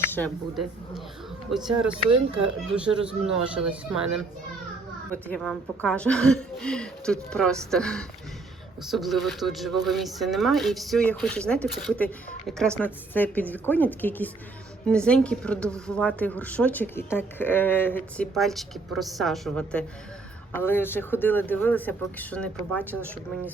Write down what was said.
Ще буде. Оця рослинка дуже розмножилась в мене. От я вам покажу. Тут просто, особливо тут живого місця немає. І все, я хочу, знаєте, купити якраз на це підвіконня такий якийсь низенький продовгуватий горшочок і так ці пальчики просаджувати. Але вже ходила, дивилася, поки що не побачила, щоб мені.